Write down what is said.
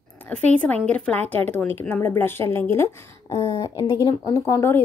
Face ഭയങ്കര ഫ്ലാറ്റായിട്ട് തോന്നിക്കും. നമ്മൾ blush അല്ലെങ്കിൽ എന്തെങ്കിലും ഒന്ന് കോണ്ടോർ.